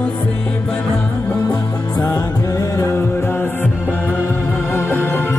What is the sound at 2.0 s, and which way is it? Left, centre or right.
Music, left.